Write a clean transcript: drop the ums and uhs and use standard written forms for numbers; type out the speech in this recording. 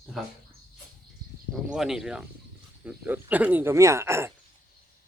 นะครับ วัวนี่พี่น้อง นี่ตัวเมีย